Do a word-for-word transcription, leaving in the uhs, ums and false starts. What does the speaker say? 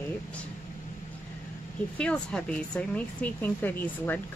He feels heavy, so it makes me think that he's lead.